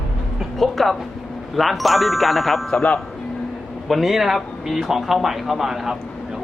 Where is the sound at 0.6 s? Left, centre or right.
Centre.